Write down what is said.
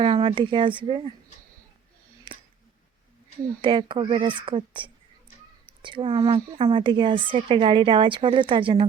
আমার দিকে আসবে। দেখো ব্রাশ করছে, আমার দিকে আসছে। একটা গাড়ির আওয়াজ পেলো, তার জন্য।